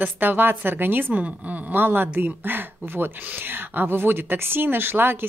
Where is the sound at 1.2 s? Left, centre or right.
Right.